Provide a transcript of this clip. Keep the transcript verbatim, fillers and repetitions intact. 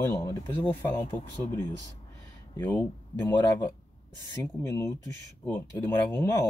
Em Loma. Depois eu vou falar um pouco sobre isso. Eu demorava cinco minutos, ou eu demorava uma hora.